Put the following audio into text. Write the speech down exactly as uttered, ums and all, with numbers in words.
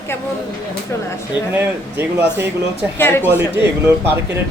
কেমন চলে আসে? এখানে যেগুলো আছে এগুলো হচ্ছে high quality, এগুলো পার ক্যারেট।